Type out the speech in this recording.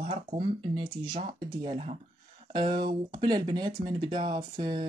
نبهركم النتيجة ديالها. وقبل البنات ما نبدا في.